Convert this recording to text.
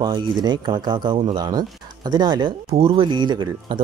ഇതിനെ കണക്കാക്കാവുന്നതാണ്. അതിനാൽ പൂർവ്വലീലകൾ.